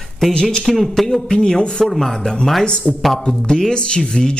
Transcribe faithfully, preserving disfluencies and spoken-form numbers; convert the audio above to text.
Tem gente que não tem opinião formada, mas o papo deste vídeo